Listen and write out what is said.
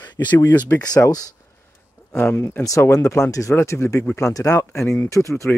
You see, we use big cells, and so when the plant is relatively big, we plant it out, and in 2 to 3